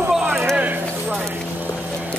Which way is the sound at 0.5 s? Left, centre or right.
Right.